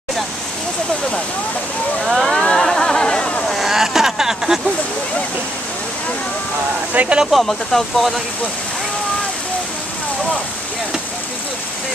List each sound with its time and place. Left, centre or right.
2.0 s a sound: centre
3.4 s vehicle: centre
6.9 s speech: right
7.4 s speech: centre